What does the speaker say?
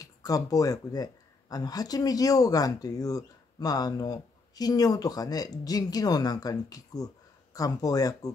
効く漢方薬で、八味地黄丸という、頻尿とかね、腎機能なんかに効く漢方薬。